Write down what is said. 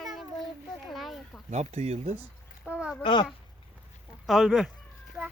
Anne bu kadar yeter. Ne yaptı Yıldız? Baba bu Ah. Al be.